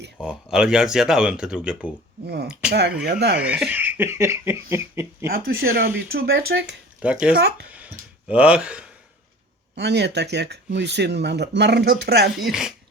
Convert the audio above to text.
O, ale ja zjadałem te drugie pół. No, tak, zjadałeś. A tu się robi czubeczek. Tak jest. Hop. Ach. A nie tak jak mój syn marnotrawi.